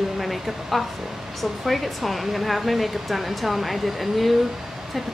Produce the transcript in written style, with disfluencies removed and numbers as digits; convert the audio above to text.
My makeup awful. So before he gets home, I'm gonna have my makeup done and tell him I did a new type of